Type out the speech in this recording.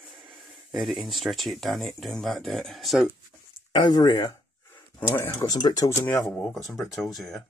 Editing, stretch it, done it, doing back there. So over here, right, I've got some Britaools on the other wall, got some Britaools here.